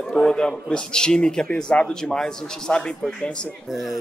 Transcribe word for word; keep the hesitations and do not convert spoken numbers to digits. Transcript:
Toda, por esse time que é pesado demais, a gente sabe a importância. É,